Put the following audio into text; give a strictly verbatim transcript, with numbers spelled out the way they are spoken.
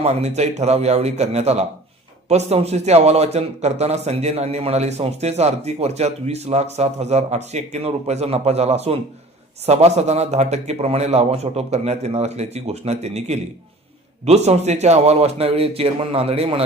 मागणीचाही ठराव यावेळी करण्यात आला. पतसंस्थेचे अहवाल वाचन करताना संजय नाणे म्हणाले, संस्थेचा आर्थिक वर्षात वीस लाख सात हजार आठशे एक्क्याण्णव रुपयाचा नफा झाला असून सभासदांना दहा टक्के प्रमाणे लाभांश वाटप करण्यात येणार असल्याची घोषणा त्यांनी केली. दूध संस्थेच्या अहवाल वाचनावेळी चेअरमन नांदणे म्हणाले.